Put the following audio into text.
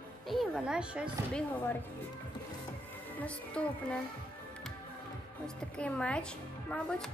І вона щось собі говорить. Наступне. Ось такий меч, мабуть.